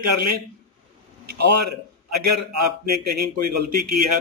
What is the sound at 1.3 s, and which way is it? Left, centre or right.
A man's voice, right.